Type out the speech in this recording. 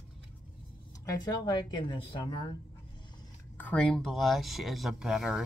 I feel like in the summer, cream blush is a better